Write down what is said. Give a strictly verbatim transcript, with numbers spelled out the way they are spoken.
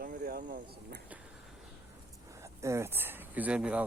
Kamerayı almamışım. Evet, güzel bir av.